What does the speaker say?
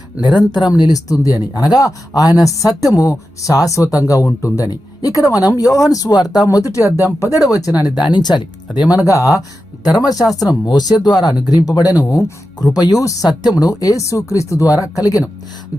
నిరంతరం నిలుస్తుంది అని, అనగా ఆయన సత్యము శాశ్వతంగా ఉంటుందని. ఇక్కడ మనం యోహాను సువార్త మొదటి అధ్యాయం 17వ వచనాన్ని ధ్యానించాలి. అదేమనగా, ధర్మశాస్త్రం మోషే ద్వారా అనుగ్రహింపబడెను, కృపయు సత్యమును యేసుక్రీస్తు ద్వారా కలిగెను.